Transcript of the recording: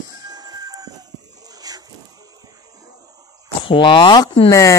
Clockman.